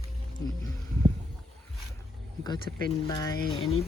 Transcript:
ก็จะเป็นใบอันนี้